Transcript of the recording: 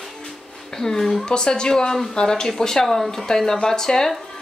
Posadziłam, a raczej posiałam tutaj na wacie.